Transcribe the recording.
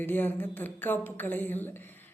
ரெடியாக இருங்க. தற்காப்பு கலைகள்.